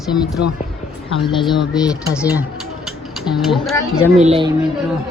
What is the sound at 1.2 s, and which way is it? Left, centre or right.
Speech, centre.